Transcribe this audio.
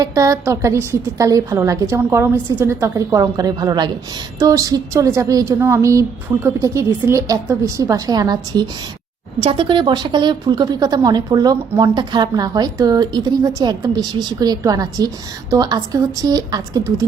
একটা তরকারি শীতকালে ভালো লাগে, যেমন গরমের সিজনের তরকারি গরমকালে ভালো লাগে। তো শীত চলে যাবে, এই জন্য আমি ফুলকপিটাকে রিসেন্টলি এত বেশি বাসায় আনাচ্ছি যাতে করে বর্ষাকালে ফুলকপির কথা মনে পড়লেও মনটা খারাপ না হয়। তো ইদানিং হচ্ছে একদম বেশি বেশি করে একটু আনাচ্ছি। তো আজকে দুদিন।